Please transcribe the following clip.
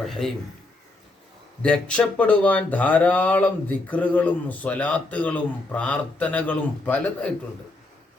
റഹീം. രക്ഷപ്പെടുവാൻ ധാരാളം ദിക്റുകളും സ്വലാത്തുകളും പ്രാർത്ഥനകളും പലതായിട്ടുണ്ട്.